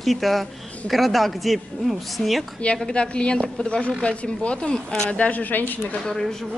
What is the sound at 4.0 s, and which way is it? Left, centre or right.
A woman's voice, left.